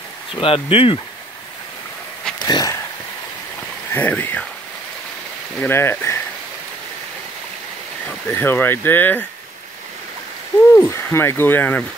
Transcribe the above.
That's what I do. There we go. Look at that. Up the hill right there. Woo! I might go down and